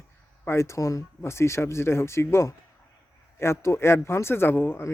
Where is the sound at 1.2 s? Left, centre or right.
Left.